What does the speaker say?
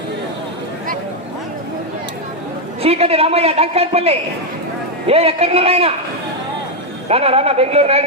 చీకటి రామయ్య, డంకాన్పల్లి. ఎక్కడున్నారాయన? రానా రానా, బెంగళూరు నాయుడు.